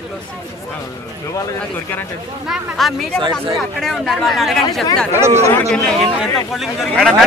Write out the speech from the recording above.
ఆ మీడియా వాళ్ళందరూ అక్కడే ఉన్నారు, వాళ్ళని అడగండి చెప్తారు.